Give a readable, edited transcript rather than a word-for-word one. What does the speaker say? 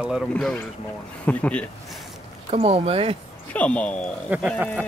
I let them go this morning. Yeah. Come on, man. Come on, man.